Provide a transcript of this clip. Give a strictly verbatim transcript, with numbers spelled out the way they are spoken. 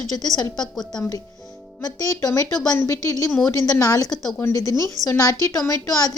ಜೊತೆ ಸ್ವಲ್ಪ ಕೊತ್ತಂಬರಿ ಮತ್ತು ಟೊಮೆಟೊ ಬಂದುಬಿಟ್ಟು ಇಲ್ಲಿ ಮೂರಿಂದ ನಾಲ್ಕು ತೊಗೊಂಡಿದ್ದೀನಿ. ಸೊ ನಾಟಿ ಟೊಮೆಟೊ ಆದರೆ.